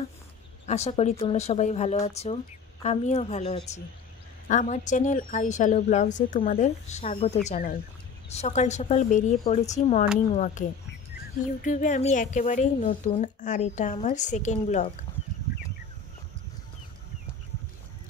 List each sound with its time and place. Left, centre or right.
0.7 s speech: left
11.6 s speech: left